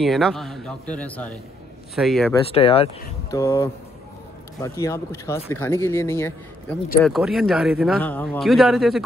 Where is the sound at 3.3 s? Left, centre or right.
Centre.